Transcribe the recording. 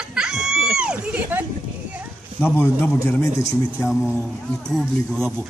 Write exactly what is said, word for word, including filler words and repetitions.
Dopo, dopo chiaramente ci mettiamo il pubblico, dopo.